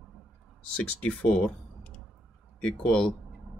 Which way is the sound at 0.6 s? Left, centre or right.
Centre.